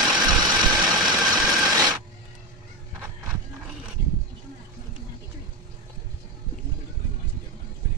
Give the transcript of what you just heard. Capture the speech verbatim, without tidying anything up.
(no speech)